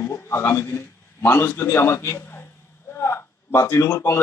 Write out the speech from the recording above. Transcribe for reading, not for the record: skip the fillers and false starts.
আগামী দিনে মানুষ যদি আমাকে বা তৃণমূল কংগ্রেস।